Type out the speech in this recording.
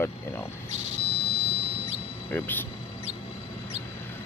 But, you know. Oops.